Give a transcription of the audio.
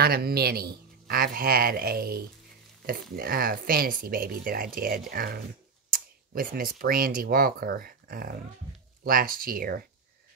Not a mini. I've had the fantasy baby that I did with Miss Brandy Walker last year.